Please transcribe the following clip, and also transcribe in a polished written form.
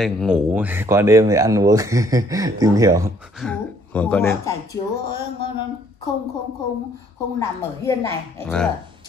Ngủ qua đêm thì ăn uống tìm hiểu. Ngủ qua đêm. Trải chiếu không nằm ở hiên này, thấy chưa?